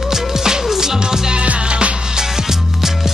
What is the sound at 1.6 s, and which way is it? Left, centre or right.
Music, right.